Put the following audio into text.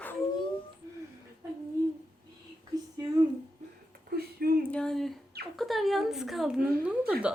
Anne, kuşum, kuşum. Yani o kadar yalnız kaldınız, ne olurdu?